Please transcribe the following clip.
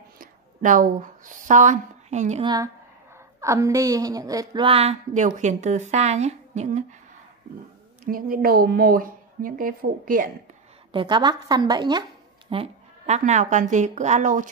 Đầu son hay những âm ly hay những cái loa điều khiển từ xa nhé, những cái đồ mồi, những cái phụ kiện để các bác săn bẫy nhé. Đấy, bác nào cần gì cứ alo.